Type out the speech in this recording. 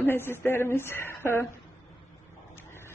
Əzizlərimiz.